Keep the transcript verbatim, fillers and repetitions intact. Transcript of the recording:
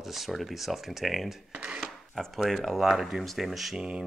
Just sort of be self-contained. I've played a lot of Doomsday Machine.